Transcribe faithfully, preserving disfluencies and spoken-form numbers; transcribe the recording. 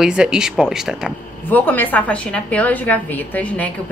Coisa exposta, tá? Vou começar a faxina pelas gavetas, né, que eu